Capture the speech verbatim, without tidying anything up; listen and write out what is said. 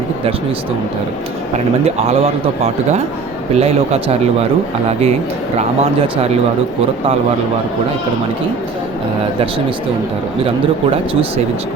దర్శనమిస్తూ ఉంటారు. పన్నెండు మంది ఆళ్వార్లతో పాటుగా పిళ్ళై లోకాచార్యుల వారు, అలాగే రామానుజాచార్యుల వారు, కూరత్తాళ్వార్ల వారు కూడా ఇక్కడ మనకి దర్శనమిస్తూ ఉంటారు. మీరందరూ కూడా చూసి సేవించుకోండి.